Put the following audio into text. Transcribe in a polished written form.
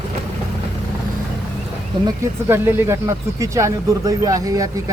तर नक्कीच घडलेली घटना चुकीची आणि दुर्दैवी आहे. या ठिकाणी.